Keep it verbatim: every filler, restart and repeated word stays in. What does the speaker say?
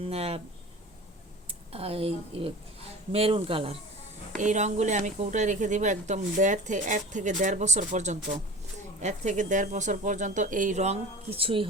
Maroon colour. এই রঙগুলি আমি কৌটায় রেখে দেবো একদম দেড় থেকে এক থেকে দেড় বছর পর্যন্ত, এক থেকে দেড় বছর পর্যন্ত এই রং কিছুই।